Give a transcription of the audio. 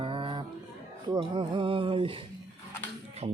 บ ว้าย